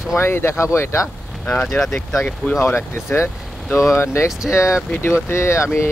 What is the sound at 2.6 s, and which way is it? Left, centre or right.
Speech, left.